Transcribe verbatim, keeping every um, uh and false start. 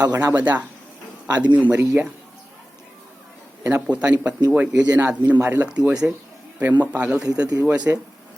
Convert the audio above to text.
ઘણા બધા આદમીઓ મરી ગયા. એના પોતાની પત્ની હોય એ જ એના આદમીને મારી લગતી હોય છે, પ્રેમમાં પાગલ થઈ જતી હોય છે.